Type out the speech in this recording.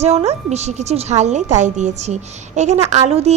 যেও না, বেশি কিছু ঝাল নেই তাই দিয়েছি। এখানে আলু দিয়ে।